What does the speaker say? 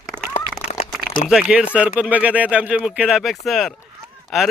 तुमचा खेळ सर पण बघत आहेत, आमचे मुख्याध्यापक सर. अरे.